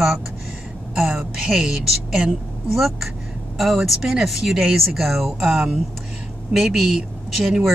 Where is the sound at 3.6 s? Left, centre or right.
Centre.